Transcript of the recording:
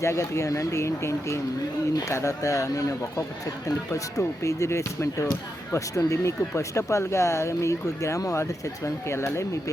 జాగ్రత్తగా వినండి. ఏంటేంటి దీని తర్వాత నేను ఒక్కొక్కటి చెప్తాను. First fee reimbursement వస్తుంది మీకు. ఫస్ట్ ఆఫ్ ఆల్గా మీకు గ్రామ వార్డు సచివాలయానికి వెళ్ళాలి. మీ.